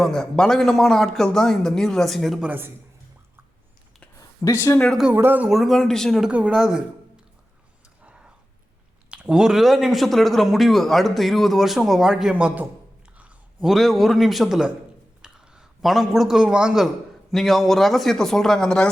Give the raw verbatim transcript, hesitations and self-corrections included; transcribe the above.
பலவீனமான ஆட்கள் தான் இந்த நீர் ராசி, நெருப்பு ராசி. டிசிஷன் எடுக்க விடாது, ஒழுங்கான டிசிஷன் எடுக்க விடாது. ஒரே நிமிஷத்தில் எடுக்கிற முடிவு அடுத்த இருபது வருஷம் உங்கள் வாழ்க்கையை மாற்றும். ஒரே ஒரு நிமிஷத்தில் பணம் கொடுக்கல் வாங்கல், நீங்கள் ஒரு ரகசியத்தை சொல்கிறாங்க, அந்த ரகசியம்.